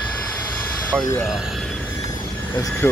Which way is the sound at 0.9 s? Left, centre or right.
Right.